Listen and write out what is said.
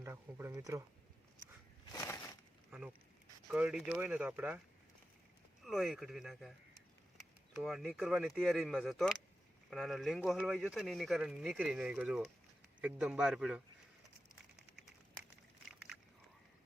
રાખવું પડે મિત્રો. આનું કરડી જો હોય ને તો આપણા લોહી કઢવી નાખે. તો આ નીકળવાની તૈયારીમાં જ હતો, પણ આનો લીંગો હલવાઈ જતો ને એની કારણે નીકળી નહીં ગયો. જુઓ, એકદમ બહાર પડ્યો.